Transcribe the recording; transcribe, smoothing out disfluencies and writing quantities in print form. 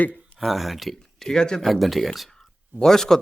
হ্যাঁ হ্যাঁ, ঠিক। ঠিক আছে তো? একদম ঠিক আছে। বয়স কত?